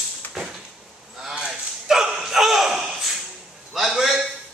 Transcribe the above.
Nice. Lightweight.